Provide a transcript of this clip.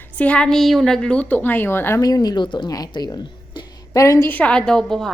Si Honey yung nagluto ngayon. Alam mo yung niluto niya, ito yun. Pero hindi siya adobo ha.